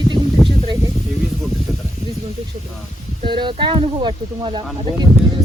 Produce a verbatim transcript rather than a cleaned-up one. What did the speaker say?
किती गुंठे क्षेत्र आहे हे? हे वीस गुंठ क्षेत्र आहे. वीस गुंठे क्षेत्र. हा. तर अ, काय अनुभव वाटतो तुम्हाला आता किती? अनुभव म्हणजे.